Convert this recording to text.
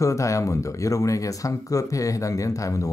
다이아몬드, 여러분에게 상급에 해당되는 다이아몬드.